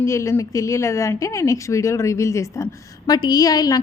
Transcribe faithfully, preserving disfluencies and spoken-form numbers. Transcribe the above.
చేయలేదు మీకు తెలియలేదా అంటే నేను నెక్స్ట్ వీడియోలో రివీల్ చేస్తాను. బట్ ఈ ఆయిల్ నాకు.